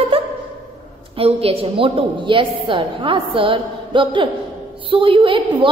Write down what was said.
એવું કે છે. મોટું, "Yes sir." હા sir. Doctor, "So you ate.